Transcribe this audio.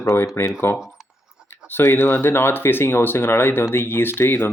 Provide பண்ணியிருக்கோம். So இது வந்து நார்த் ஃபேஸிங் ஹவுஸுங்கிறனால இது வந்து ஈஸ்ட்டு, இது வந்து.